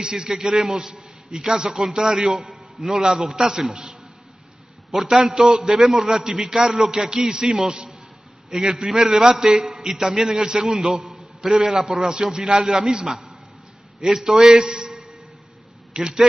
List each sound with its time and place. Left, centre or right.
0.0 s a man's voice: right
2.5 s a sound: centre
3.0 s a man's voice: right
5.0 s a man's voice: centre